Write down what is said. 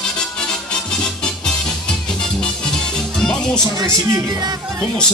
Vamos a recibirla como se